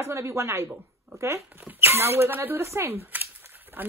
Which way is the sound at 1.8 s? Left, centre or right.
Right.